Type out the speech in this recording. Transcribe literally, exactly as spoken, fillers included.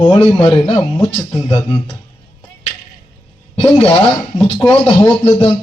ಕೋಳಿ ಮರಿನ ಮುಚ್ಚುತ್ತಿದ್ದಂತ. ಹಿಂಗ ಮುಚ್ಕೊಂತ ಹೋತ್ಲಿದ್ದಂತ.